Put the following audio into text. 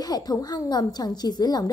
Hệ thống hang ngầm chẳng chỉ dưới lòng đất.